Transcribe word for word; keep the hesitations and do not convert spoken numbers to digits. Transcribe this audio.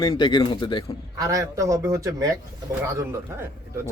ইনটেকের মধ্যে দেখুন। আর একটা হবে হচ্ছে ম্যাক এবং রাজন্দর, হ্যাঁ, এটা হচ্ছে।